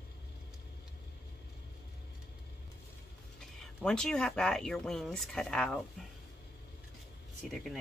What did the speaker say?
Once you have got your wings cut out, it's either going to